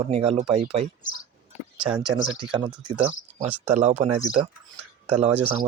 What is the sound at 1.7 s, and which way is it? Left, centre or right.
Speech, centre.